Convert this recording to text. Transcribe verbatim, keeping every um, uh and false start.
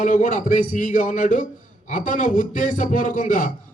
కూడా అతనే సీఈగా ఉన్నాడు. అతను ఉద్దేశపూర్వకంగా.